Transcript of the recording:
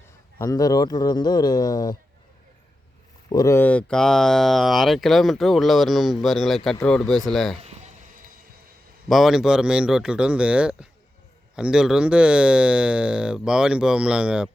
அந்த ரோட்டிலிருந்து ஒரு ஒரு அரை கிலோமீட்ரு உள்ளே வரணும் பாருங்களேன். கட் ரோடு பேஸில் பவானி போகிற மெயின் ரோட்டிலிருந்து அந்தியூர்லேருந்து பவானி போவோம்லாங்க.